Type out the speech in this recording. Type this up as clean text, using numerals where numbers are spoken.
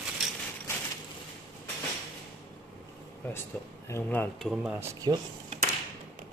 Questo è un altro maschio.